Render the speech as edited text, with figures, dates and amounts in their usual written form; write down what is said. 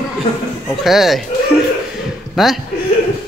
OK ណា។